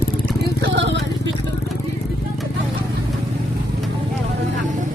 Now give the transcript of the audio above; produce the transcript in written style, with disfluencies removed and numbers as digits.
Yung kawawa.